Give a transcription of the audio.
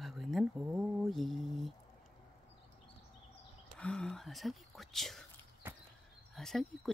하고 있는 오이. 아사기 고추. 아사기 고추.